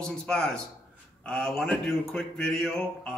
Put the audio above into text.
And Spies. I want to do a quick video.